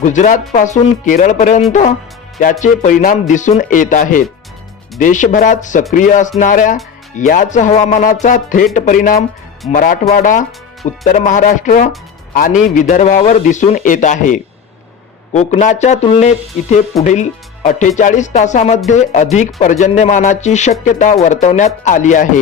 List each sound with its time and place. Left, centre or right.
0.0 s speech: left